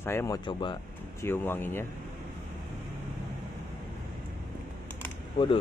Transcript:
Saya mau coba cium wanginya. Waduh.